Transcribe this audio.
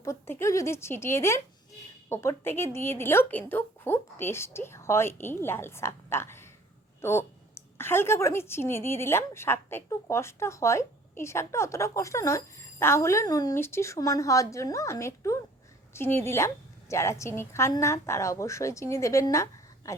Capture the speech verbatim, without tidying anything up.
ওপর থেকেও যদি ছিটিয়ে দেন, ওপর থেকে দিয়ে দিলেও কিন্তু খুব টেস্টি হয় এই লাল শাকটা। তো হালকা করে আমি চিনি দিয়ে দিলাম। শাকটা একটু কষটা হয়, এই শাকটা অতটা কষ্ট নয়, তাহলে নুন মিষ্টি সমান হওয়ার জন্য আমি একটু চিনি দিলাম। যারা চিনি খান না তারা অবশ্যই চিনি দেবেন না, আর